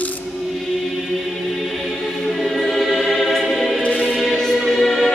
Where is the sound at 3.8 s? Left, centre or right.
Left.